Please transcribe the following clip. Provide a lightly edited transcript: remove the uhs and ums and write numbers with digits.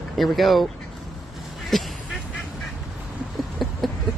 Here we go.